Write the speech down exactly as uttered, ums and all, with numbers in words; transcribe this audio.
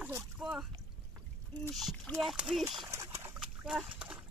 Ippa. Ish, catfish. Wah.